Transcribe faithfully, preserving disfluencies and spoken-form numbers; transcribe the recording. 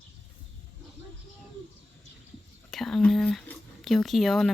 ข้างนะเขียวๆนะ.